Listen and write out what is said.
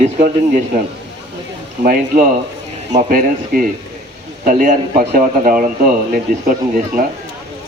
Discontinue చేసినాను. మా ఇంట్లో మా పేరెంట్స్కి, తల్లిగారికి పక్షవాతం రావడంతో నేను డిస్కంటిన్యూ చేసిన.